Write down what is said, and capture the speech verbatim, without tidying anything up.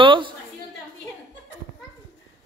Dos.